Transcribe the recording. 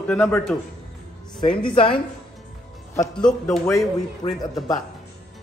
The number 2, same design, but look the way we print at the back.